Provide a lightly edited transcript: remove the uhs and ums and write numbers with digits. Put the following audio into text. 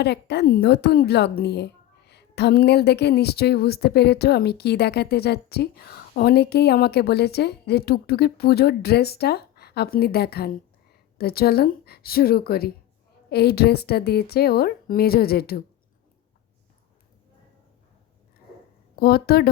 একটা নতুন ব্লগ নিয়ে। থাম্বনেল দেখে নিশ্চয়ই বুঝতে পেরেছো আমি কি দেখাতে যাচ্ছি। অনেকেই আমাকে বলেছে যে টুকটুকির পুজোর ড্রেসটা আপনি দেখান। তো চলুন শুরু করি। এই ড্রেসটা দিয়েছে ওর মেজো জেঠু। কত।